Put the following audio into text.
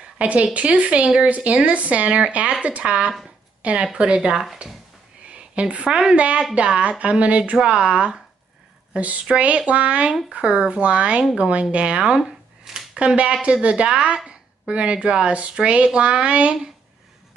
I take two fingers in the center at the top and I put a dot. And from that dot, I'm going to draw a straight line, curved line going down. Come back to the dot. We're going to draw a straight line,